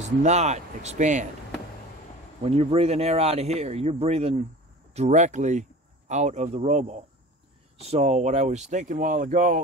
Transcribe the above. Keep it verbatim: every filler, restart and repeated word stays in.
Not expand. When you're breathing air out of here, you're breathing directly out of the Robo. So what I was thinking a while ago